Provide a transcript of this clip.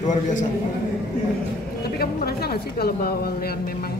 Luar biasa. Tapi kamu merasa nggak sih kalau bahwa Leon memang